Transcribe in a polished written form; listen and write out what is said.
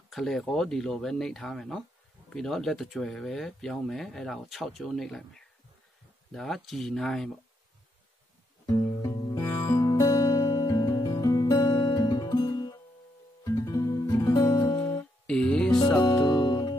ခလယ်ကိုဒီလိုပဲနှိပ်ထားမယ်နော်။ပြီးတော့လက်တကြွယ်ပဲပြောင်းမယ်။အဲ့ဒါကို6ကြိုးနှိပ်လိုက်မယ်။ဒါ G9 ပေါ့။ A sub 2။